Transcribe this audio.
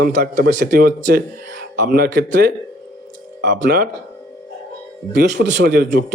থাকতে হবে, সেটি হচ্ছে আপনার ক্ষেত্রে আপনার বৃহস্পতির সঙ্গে যে যুক্ত।